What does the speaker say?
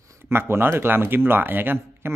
Mặt của nó được làm bằng kim loại nha các anh. Cái.